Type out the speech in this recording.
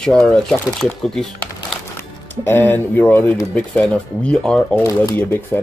Are chocolate chip cookies, and we are already a big fan of. We are already a big fan.